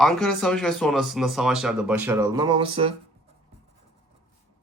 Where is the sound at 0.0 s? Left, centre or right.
Centre.